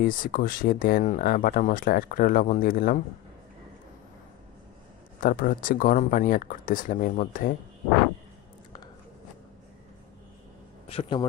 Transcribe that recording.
কষিয়ে দেন বাটা মশলা অ্যাড করে লবণ দিয়ে দিলাম। তারপর হচ্ছে গরম পানি অ্যাড করতেছিলাম এর মধ্যে। শুকনো।